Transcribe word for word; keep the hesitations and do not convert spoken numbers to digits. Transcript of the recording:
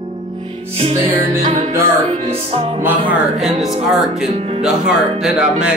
Staring in the darkness, my heart and its arcing, the heart that I met.